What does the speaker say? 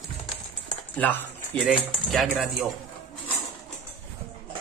ला, ये देख क्या गिरा दियो।